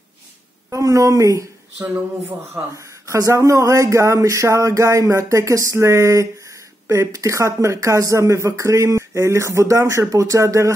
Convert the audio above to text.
שלום נעמי. שלום וברכה. חזרנו הרגע משער הגיא מהטקס לפתיחת מרכז המבקרים לכבודם של פורצי הדרך.